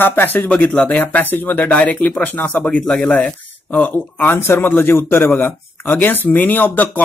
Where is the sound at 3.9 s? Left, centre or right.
Left.